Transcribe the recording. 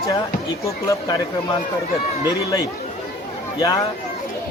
च्या eco club कार्यक्रमांतर्गत मेरी life या.